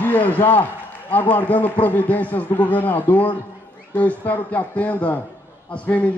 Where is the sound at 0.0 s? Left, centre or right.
Left.